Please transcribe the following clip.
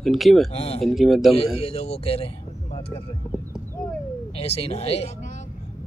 इनकी में? हाँ। इनकी में दम है। ये जो वो कह रहे हैं, बात कर रहे हैं, ऐसे ही ना है।